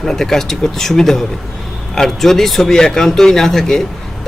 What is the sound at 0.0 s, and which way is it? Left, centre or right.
Speech, centre.